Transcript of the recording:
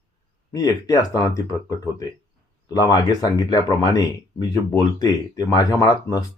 मी एकटे असताना ती प्रकट होते. तुला मागे सांगितल्याप्रमाणे मी जे बोलते ते माझ्या मनात नसतं.